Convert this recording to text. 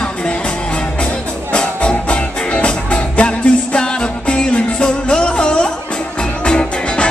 Man. Got to start a feeling so low.